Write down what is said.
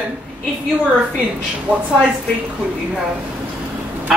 If you were a finch, what size beak would you have?